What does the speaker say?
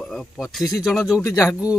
25 ଜଣ ଯେଉଁଠି ଯାହାକୁ।